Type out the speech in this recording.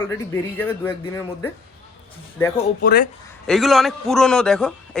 Already বেরিয়ে যাবে দু একদিনের মধ্যে। দেখো ওপরে এইগুলো অনেক পুরনো, দেখো।